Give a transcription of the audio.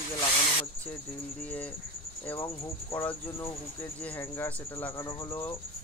লাগানো হচ্ছে ড্রিল দিয়ে, এবং হুক করার জন্য হুকের যে হ্যাঙ্গার সেটা লাগানো হলো।